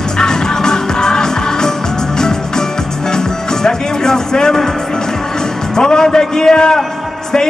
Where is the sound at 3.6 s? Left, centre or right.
Left.